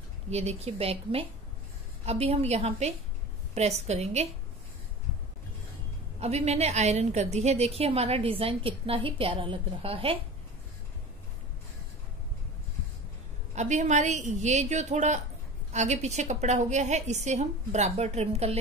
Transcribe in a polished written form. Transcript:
ये देखिए बैक में। अभी हम यहाँ पे प्रेस करेंगे। अभी मैंने आयरन कर दी है। देखिए हमारा डिजाइन कितना ही प्यारा लग रहा है। अभी हमारी ये जो थोड़ा आगे पीछे कपड़ा हो गया है इसे हम बराबर ट्रिम कर लेंगे।